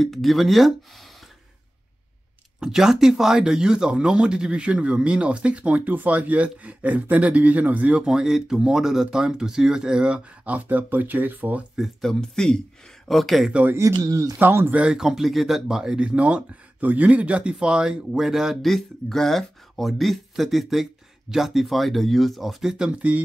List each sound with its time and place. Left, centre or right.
0.0 s speech: centre
2.6 s speech: centre; by 7.9 s right
7.9 s speech: centre; by 11.6 s right
12.0 s speech: centre
13.1 s speech: centre
14.4 s speech: right
14.7 s speech: right
15.0 s speech: centre
16.0 s speech: right
18.2 s speech: centre
22.8 s speech: right